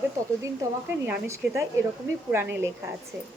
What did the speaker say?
ততদিন তোমাকে নিরামিষ খেতে হয়, এরকমই পুরাণে লেখা আছে।